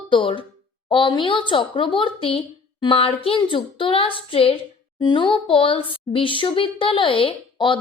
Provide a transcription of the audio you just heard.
উত্তর, অমিয় চক্রবর্তী মার্কিন যুক্তরাষ্ট্রের নিউ পলস বিশ্ববিদ্যালয়ে।